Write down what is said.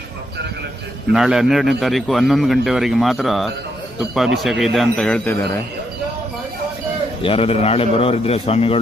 ನಾಳೆ 12ನೇ ತಾರೀಕು 11 ಗಂಟೆವರೆಗೆ ಮಾತ್ರ ತುಪ್ಪಾಭಿಷೇಕ ಇದೆ ಅಂತ ಹೇಳ್ತಾ ಇದ್ದಾರೆ. ಯಾರಾದರೂ ನಾಳೆ ಬರೋರಿದ್ರೆ ಸ್ವಾಮಿಗಳು.